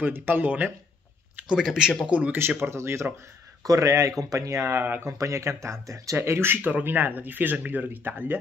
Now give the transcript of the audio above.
di pallone, come capisce poco lui che si è portato dietro Correa e compagnia cantante. Cioè è riuscito a rovinare la difesa migliore d'Italia.